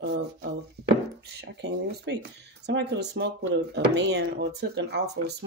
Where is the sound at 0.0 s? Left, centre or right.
Right.